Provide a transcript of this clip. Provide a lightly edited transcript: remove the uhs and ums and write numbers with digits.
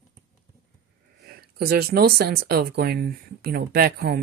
Because there's no sense of going, you know, back home.